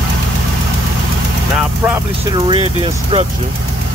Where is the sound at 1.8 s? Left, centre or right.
Centre.